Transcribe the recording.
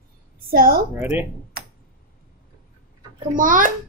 So. Ready? Come on.